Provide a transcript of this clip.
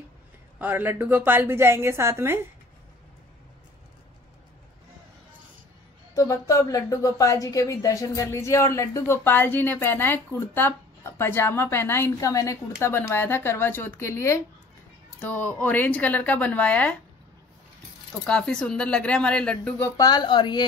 और लड्डू गोपाल भी जाएंगे साथ में। तो भक्तों अब लड्डू गोपाल जी के भी दर्शन कर लीजिए। और लड्डू गोपाल जी ने पहना है कुर्ता पजामा पहना है, इनका मैंने कुर्ता बनवाया था करवा चौथ के लिए, तो ऑरेंज कलर का बनवाया है, तो काफी सुंदर लग रहे हैं हमारे लड्डू गोपाल। और ये